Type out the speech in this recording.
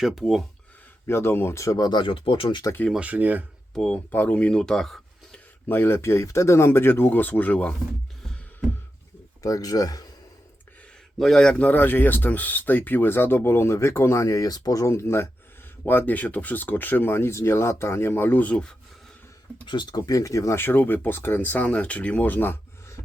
Ciepło. Wiadomo, trzeba dać odpocząć takiej maszynie po paru minutach najlepiej. Wtedy nam będzie długo służyła. Także no ja jak na razie jestem z tej piły zadowolony. Wykonanie jest porządne. Ładnie się to wszystko trzyma, nic nie lata, nie ma luzów. Wszystko pięknie na śruby poskręcane, czyli można.